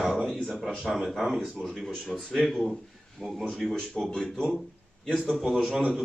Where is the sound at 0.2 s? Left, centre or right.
Centre.